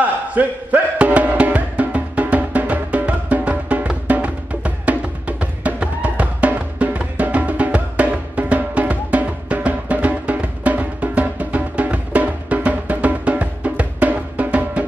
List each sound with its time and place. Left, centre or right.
0.3 s music: right